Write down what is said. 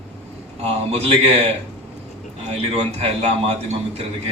ಮೊದಲಿಗೆ ಇಲ್ಲಿರುವಂತಹ ಎಲ್ಲ ಮಾಧ್ಯಮ ಮಿತ್ರರಿಗೆ.